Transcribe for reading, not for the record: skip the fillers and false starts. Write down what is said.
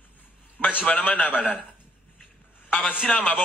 Bakibalama n'abalala. Abasiraamu.